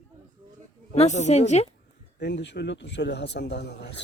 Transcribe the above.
Nasıl sence? Ben de şöyle otur şöyle Hasan Dağı'na karşı.